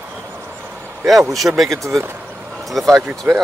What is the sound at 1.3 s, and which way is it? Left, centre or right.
Speech, centre.